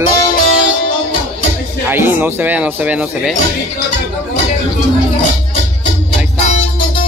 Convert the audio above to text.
Ahí no se ve, no se ve, no se ve. Ahí está.